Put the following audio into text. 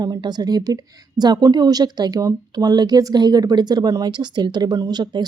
मिनिटासाठी हे पीठ झाकून ठेवू शकता किंवा तुम्हाला लगेच घाई गडबडीत जर बनवायचे असतील तरी बनवू शकता.